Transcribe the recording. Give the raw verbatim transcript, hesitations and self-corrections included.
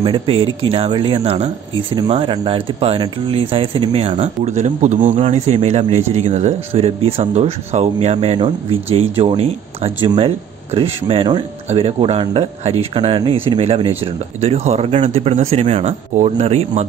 സിനിമയുടെ പേര് കിനാവെള്ളി എന്നാണ്. ഈ സിനിമ രണ്ടായിരത്തി പതിനെട്ടിൽ റിലീസായ സിനിമയാണ്. കൂടുതലും പുതുമുഖങ്ങളാണ് ഈ സിനിമയിൽ അഭിനയിച്ചിരിക്കുന്നത്. സുരഭി സന്തോഷ്, സൗമ്യ മേനോൻ, വിജയ് ജോണി, അജ്മൽ, കൃഷ് മേനോൻ അവരെ കൂടാണ്ട് ഹരീഷ് കണാരനും ഈ സിനിമയിൽ അഭിനയിച്ചിട്ടുണ്ട്. ഇതൊരു ഹൊറർ ഗണത്തിൽപ്പെടുന്ന സിനിമയാണ്. ഓർഡിനറി.